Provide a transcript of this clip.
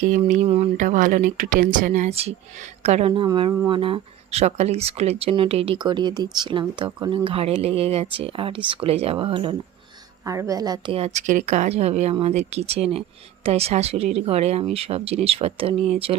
এমনি মনটা ভালো না, একটু টেনশানে আছি, কারণ আমার মনা সকালে স্কুলের জন্য রেডি করিয়ে দিচ্ছিলাম, তখন ঘাড়ে লেগে গেছে, আর স্কুলে যাওয়া হলো না। আর বেলাতে আজকের কাজ হবে আমাদের কিচেনে, তাই শাশুড়ির ঘরে আমি সব জিনিসপত্র নিয়ে চলে।